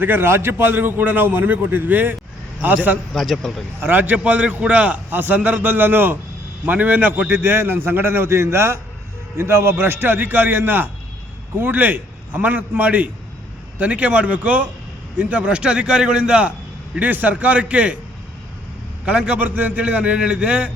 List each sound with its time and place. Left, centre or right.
0.0 s a man's voice: right
3.1 s speech: centre
3.8 s a man's voice: right
19.0 s a man's voice: centre